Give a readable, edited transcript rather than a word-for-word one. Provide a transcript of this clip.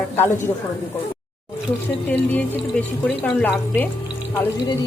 কালো জিরে ফোড়ন দিয়ে করবো। সর্ষের তেল দিয়েছি একটু বেশি করেই, কারণ লাগবে। কালো জিরে দিয়ে।